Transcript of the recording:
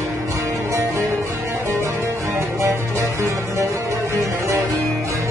(no speech)